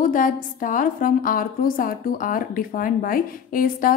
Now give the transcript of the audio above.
That star from R cross R to R defined by A star.